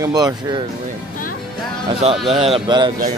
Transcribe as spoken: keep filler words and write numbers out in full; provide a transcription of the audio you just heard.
Ball shirt. I thought they had a badass Dragon.